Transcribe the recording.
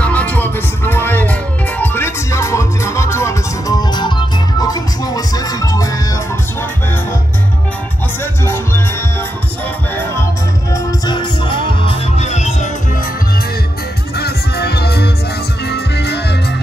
Nana to amesi no aye. Briti ya pɔnti nana to amesi no. Otumfuo wɔ sɛ tutu ɛ mfomsoɔ bɛrima. Wɔ sɛ tutu ɛ mfomsoɔ bɛrima. Sɛso ebi asɛnto amena ye. Sɛso sɛso.